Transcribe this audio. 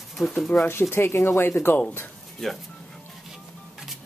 With the brush, you're taking away the gold. Yeah.